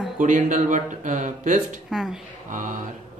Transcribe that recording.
Coriander paste. হ্যাঁ। আর।